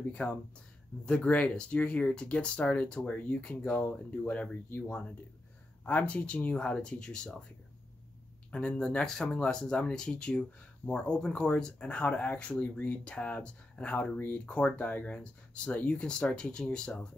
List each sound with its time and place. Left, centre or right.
0.1 s speech: left
8.5 s speech: centre